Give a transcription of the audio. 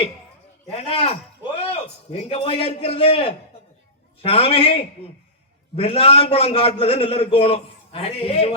ஏன்னா எங்க போய் இருக்கிறது? சாமி, வெள்ளாங்குளம் காட்டுலதான் நெல் இருக்கணும்.